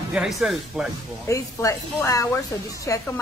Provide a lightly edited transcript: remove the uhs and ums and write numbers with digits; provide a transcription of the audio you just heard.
Yeah, he said it's flexible. He's flexible hours, so just check them.